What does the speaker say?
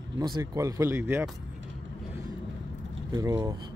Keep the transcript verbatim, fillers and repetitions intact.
No sé cuál fue la idea, pero.